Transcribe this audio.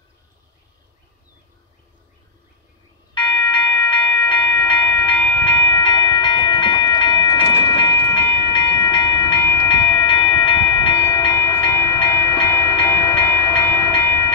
(no speech)